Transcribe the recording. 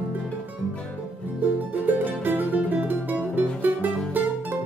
(no speech)